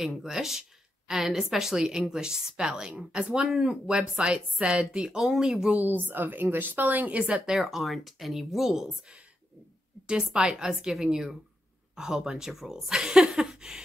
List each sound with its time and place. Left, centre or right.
0.0 s a woman's voice: centre
5.8 s speech: right
7.3 s a woman's voice: centre
7.6 s speech: centre
10.0 s a woman's voice: centre